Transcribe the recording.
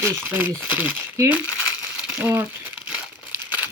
Еластичної стрічки. От.